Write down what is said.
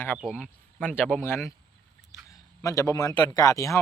นะครับผมมันจะบ่เหมือนต้นกล้าที่เฮา